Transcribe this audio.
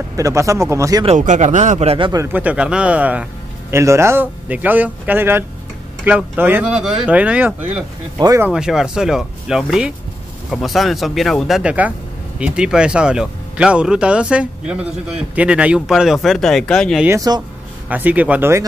Pero pasamos como siempre a buscar carnada por acá, por el puesto de carnada El Dorado, de Claudio. ¿Qué hace, Clau? ¿Clau? ¿Todo bien? No, ¿todo bien? ¿Todo bien, amigo? Tranquilo. Hoy vamos a llevar solo lombriz, como saben son bien abundantes acá, y tripa de sábalo. Clau, ruta 12. Kilómetro 110. Tienen ahí un par de ofertas de caña y eso, así que cuando vengan.